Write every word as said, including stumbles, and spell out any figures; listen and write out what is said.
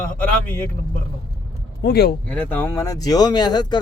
હરામી એક નંબરનો. હું કેવું? એટલે તમે મને જેવો મેસેજ.